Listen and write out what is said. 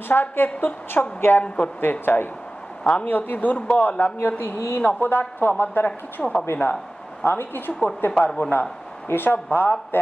সংসারকে তুচ্ছ জ্ঞান করতে চাই। আমি অতি দুর্বল, আমি অতি হীন, অপদার্থ, আমার দ্বারা কিছু হবে না, আমি কিছু করতে পারবো না, এসব ভাব।